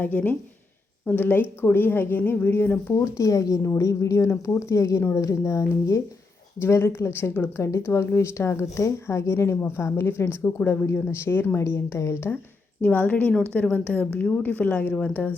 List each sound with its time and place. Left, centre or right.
0.0 s a woman's voice: left
3.0 s speech: left
7.5 s a woman's voice: left
12.8 s speech: left